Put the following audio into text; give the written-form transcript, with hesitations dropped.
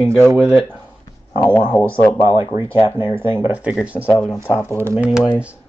Can go with it. I don't want to hold us up by like recapping everything, but I figured since I was going to top load them anyways.